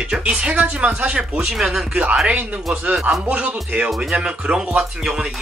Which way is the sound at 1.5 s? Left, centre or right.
Centre.